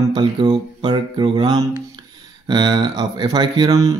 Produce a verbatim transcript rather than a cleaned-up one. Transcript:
Per kilogram uh, of F I Q.